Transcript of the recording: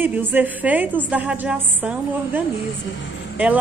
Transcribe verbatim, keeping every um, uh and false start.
Os efeitos da radiação no organismo. Ela